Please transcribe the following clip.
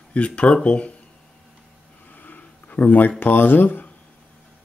Use purple for my positive.